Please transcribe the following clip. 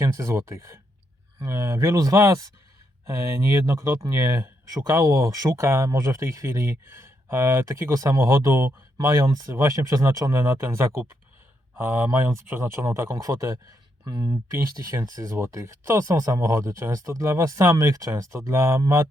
Złotych. Wielu z Was niejednokrotnie szukało, szuka może w tej chwili takiego samochodu, mając właśnie przeznaczone na ten zakup, mając przeznaczoną taką kwotę 5000 złotych. To są samochody często dla Was samych, często dla